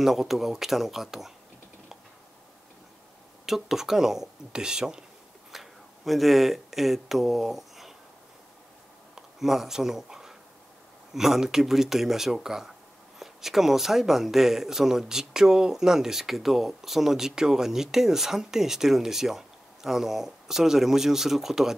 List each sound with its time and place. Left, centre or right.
0.0 s speech: centre
3.4 s speech: centre
5.5 s speech: centre
9.4 s speech: centre